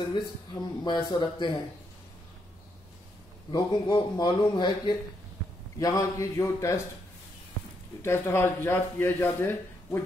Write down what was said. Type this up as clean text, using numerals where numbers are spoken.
Service हम मयस्सर रखते हैं। लोगों को मालूम है कि यहाँ की जो टेस्ट जात किए जाते हैं वो।